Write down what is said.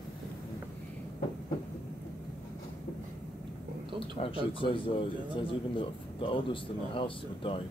Actually, it says even the oldest in the house would die.